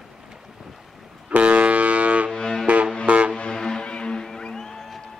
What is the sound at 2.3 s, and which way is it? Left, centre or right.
Music, centre.